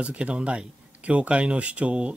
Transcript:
付けのない教会の主張を。